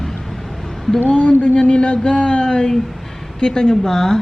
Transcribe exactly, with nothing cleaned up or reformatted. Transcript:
Doon, doon niya nilagay. Kita nyo ba?